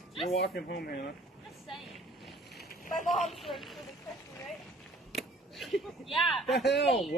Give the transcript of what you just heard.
You're walking home, Hannah. Just saying. My mom's works really quickly, right? Yeah. The hell?